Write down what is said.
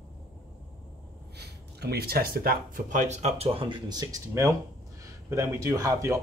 And we've tested that for pipes up to 160 mil. But then we do have the